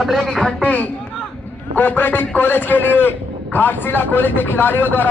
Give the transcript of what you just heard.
खतरे की घंटी कोऑपरेटिव कॉलेज के लिए घाटशिला कॉलेज के खिलाड़ियों द्वारा।